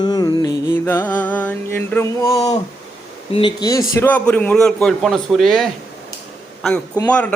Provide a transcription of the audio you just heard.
நீதான் என்றுமோ. இன்னைக்கு சிறுவாபுரி முருகர் கோயில் போன சூரிய, அங்கே குமார்.